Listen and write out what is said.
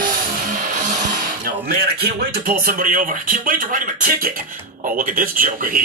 Oh man, I can't wait to pull somebody over. I can't wait to write him a ticket. Oh, look at this joker here.